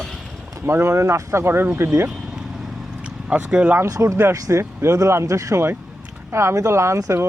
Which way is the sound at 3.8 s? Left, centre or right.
Right.